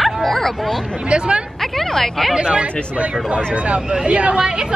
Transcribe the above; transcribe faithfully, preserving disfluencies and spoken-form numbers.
Not horrible. This one, I kind of like it. I thought that one tasted like fertilizer. You know what? It's